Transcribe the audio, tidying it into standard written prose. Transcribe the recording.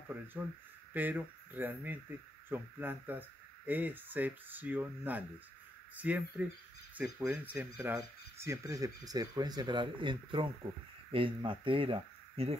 Por el sol, pero realmente son plantas excepcionales. Siempre se pueden sembrar, siempre se pueden sembrar en tronco, en matera. Mire.